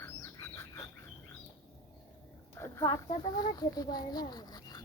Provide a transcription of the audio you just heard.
বাচ্চা তো মনে হয় খেতে পারে না।